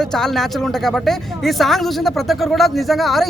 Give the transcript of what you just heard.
చాలా న్యాచురల్ ఉంటాయి కాబట్టి ఈ సాంగ్ చూసిన ప్రతి ఒక్కరు కూడా నిజంగా అరే.